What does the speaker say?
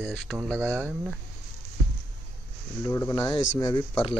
Stone लगाया है हमने, लोड बनाया, इसमें अभी पर।